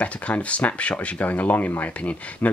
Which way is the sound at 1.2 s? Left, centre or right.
Left.